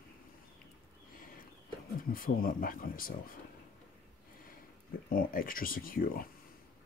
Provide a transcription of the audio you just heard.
I can fold that back on itself. A bit more extra secure.